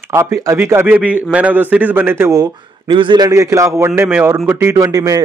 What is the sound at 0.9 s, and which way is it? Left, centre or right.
A man's voice, right.